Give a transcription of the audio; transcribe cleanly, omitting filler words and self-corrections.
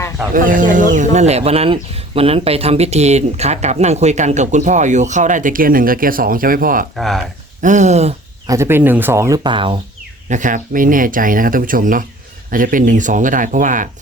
ครับ เออนั่นแหละวันนั้นไปทำพิธีขากลับนั่งคุยกันกับคุณพ่ออยู่เข้าได้แต่เกียร์หนึ่งกับเกียร์สองใช่ไหมพ่อ ใช่ เออ อาจจะเป็น12หรือเปล่านะครับ ไม่แน่ใจนะครับท่านผู้ชมเนาะอาจจะเป็น12ก็ได้ เพราะว่า